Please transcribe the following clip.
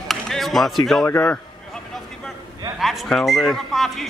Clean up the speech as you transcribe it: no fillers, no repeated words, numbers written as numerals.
It's Matthew Gallagher. Penalty.